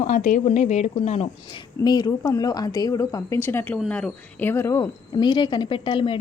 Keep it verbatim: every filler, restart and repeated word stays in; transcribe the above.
ఆ దేవుణ్ణి వేడుకున్నాను. మీ రూపంలో ఆ దేవుడు పంపించినట్లు ఉన్నారు. ఎవరో మీరే కనిపెట్టాలి మేడం.